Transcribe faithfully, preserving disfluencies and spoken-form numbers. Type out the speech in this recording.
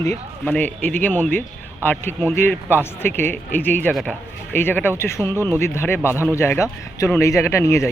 মন্দির, মানে এদিকে মন্দির, আর ঠিক মন্দিরের পাশ থেকে এই যে এই জায়গাটা, এই জায়গাটা হচ্ছে সুন্দর নদীর ধারে বাঁধানো জায়গা। চলুন এই জায়গাটা নিয়ে যাই।